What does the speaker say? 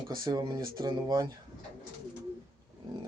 Косило мені з тренувань.